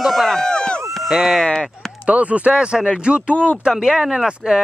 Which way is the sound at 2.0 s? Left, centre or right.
Right.